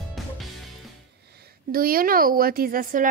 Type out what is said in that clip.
Do you know what is a solar